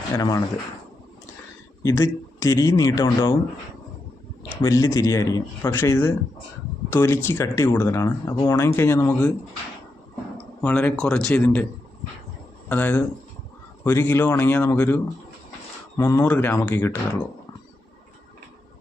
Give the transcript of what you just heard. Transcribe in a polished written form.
ഇനമാണിത്. ഇത് തിരി നീട്ടമുണ്ടാവും, വലിയ തിരിയായിരിക്കും. പക്ഷേ ഇത് തൊലിക്ക് കട്ടി കൂടുതലാണ്. അപ്പോൾ ഉണങ്ങിക്കഴിഞ്ഞാൽ നമുക്ക് വളരെ കുറച്ച് ഇതിന്റെ, അതായത് 1 കിലോ ഉണങ്ങിയാൽ നമുക്കൊരു 300 ഗ്രാമൊക്കെ കിട്ടത്തുള്ളൂ.